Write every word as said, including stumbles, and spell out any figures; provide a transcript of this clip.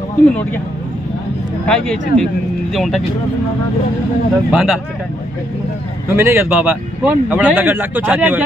तुम्ही नोट घ्या, काय घ्यायचं ते देऊन टाकेल. बांधा. तुम्ही नाही घेत बाबा. कोण? एवढा दगड लागतो छातीवर.